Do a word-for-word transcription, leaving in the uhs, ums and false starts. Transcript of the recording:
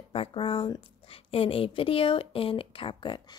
Background in a video in CapCut.